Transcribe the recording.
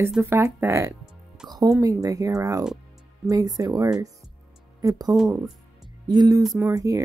It's the fact that combing the hair out makes it worse. It pulls. You lose more hair.